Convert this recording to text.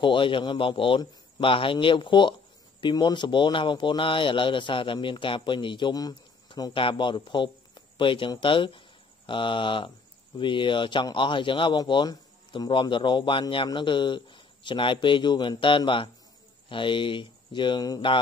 ភក់អីចឹងបងប្អូន។ បាទ ហើយងាកភក់ពីមុនសម្បូរណាស់បងប្អូនហើយ ឥឡូវដោយសារតែមានការពេញនិយមក្នុងការបរិភោគពេកចឹងទៅ វាចង់អស់អីចឹងណាបងប្អូន ទម្រាំទៅរកបានញ៉ាំហ្នឹងគឺចំណាយពេលយូរមែនតើ។ បាទ ហើយយើងដើរ។